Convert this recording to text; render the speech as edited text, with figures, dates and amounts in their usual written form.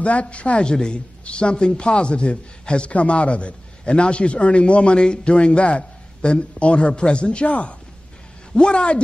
That tragedy, something positive has come out of it. And now she's earning more money doing that than on her present job. What